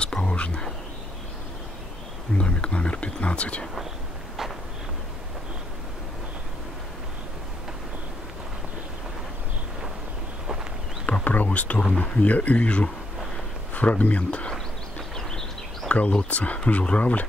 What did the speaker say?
Расположены. Домик номер 15. По правую сторону я вижу фрагмент колодца «Журавль».